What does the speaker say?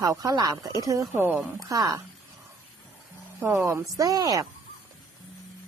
ผาข้าวหลามก็เฮ็ดหื้อหอมค่ะ หอมแซ่บ